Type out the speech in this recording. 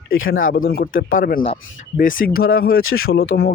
এখানে আবেদন করতে পারবেন না। বেসিক ধরা হয়েছে 16তম।